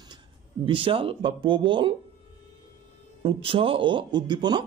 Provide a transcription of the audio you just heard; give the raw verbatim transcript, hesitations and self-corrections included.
বিশাল বা প্রবল উৎসাহ ও উদ্দীপনা।